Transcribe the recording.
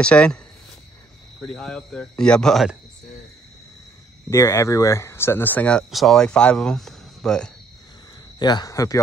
Shane? Pretty high up there. Yeah, bud. Yes, sir. Deer everywhere. Setting this thing up. Saw like 5 of them, but yeah, hope you all.